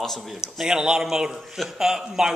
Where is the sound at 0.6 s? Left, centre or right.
Centre.